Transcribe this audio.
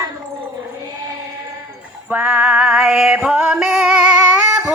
ไหว้พ่อแม่